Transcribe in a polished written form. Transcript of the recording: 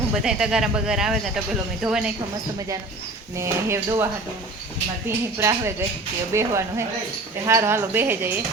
બધા તગારા બગારા આવે ગયા, તપેલો મેં ધોવા નાખ્યો મસ્ત મજાનો. ને હેવ દોવા હાટું મારે ભીહી પ્રાહવે ગઈ કે બેહવાનું હે, તે હારો હાલો બેહે જઈએ.